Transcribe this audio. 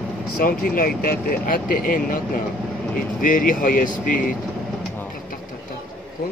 Something like that at the end, not now. It's very high speed. Tak, tak, tak, tak.